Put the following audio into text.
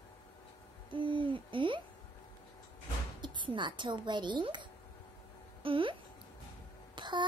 It's not a wedding.